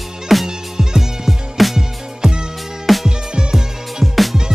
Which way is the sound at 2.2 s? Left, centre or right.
Centre.